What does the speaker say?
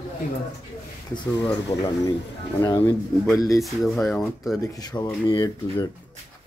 কিছু আর বলার নেই, মানে আমি বলে দিয়েছি যে ভাই আমার তো এদিকে সব আমি A to Z।